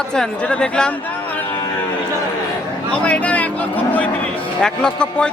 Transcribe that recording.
আছেন যেটা দেখলাম। এটা 1,35,000। 1 লক্ষ।